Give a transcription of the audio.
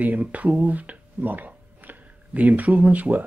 The improved model. The improvements were.